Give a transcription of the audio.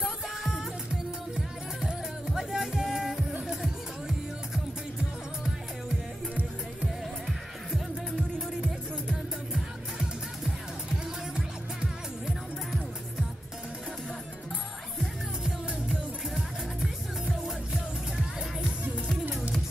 おいでおいで。